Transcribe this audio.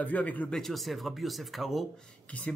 Vu avec le Beth Yosef, Rabbi Yosef Karo, qui s'est